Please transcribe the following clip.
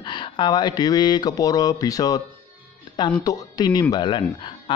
Awake dhewe kepara bisa antuk tinimbalan.